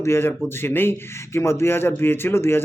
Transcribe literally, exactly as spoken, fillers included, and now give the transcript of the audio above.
দুই হাজার পঁচিশে নেই, কিংবা দুই হাজার দুইয়ে ছিল, দুই হাজার।